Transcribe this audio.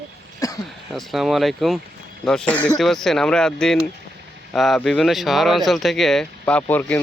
আসসালামু আলাইকুম দর্শক, দেখতে পাচ্ছেন আমরা একদিন বিভিন্ন শহর অঞ্চল থেকে পাপড়।